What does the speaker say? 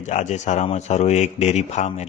આજે સારામાં સારું એક ડેરી ફાર્મ.